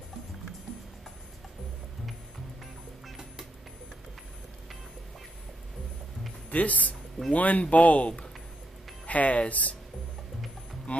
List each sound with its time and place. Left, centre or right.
6.5 s speech: left
10.9 s music: left